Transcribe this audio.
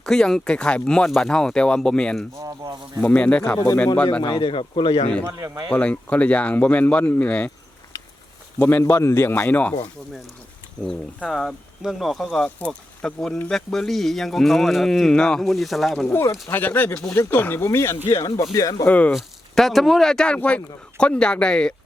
คือยังคล้ายๆม่อนบ้านเฮาแต่ว่าบ่แม่น บ่ บ่แม่นได้อครับบ่แม่นบ่อนบ้านเฮา เด้อครับคนละอย่าง นี่ คนละอย่างบ่แม่นบ่อนมีไหนบ่แม่นบ่อนเลี้ยงไหมเนาะ บ่แม่นครับ โอ้ ถ้าเมืองนอกเขาก็พวกตระกูลแบล็คเบอร์รี่อิหยังของเขาอะนะที่ เนาะ อนุมูลอิสระมัน โอ้ถ้าอยากได้ไปปลูกจักต้นนี่บ่มีอันเพียมันบ่เบี้ยอันบ่ เออแต่สมมุติอาจารย์คนอยากได้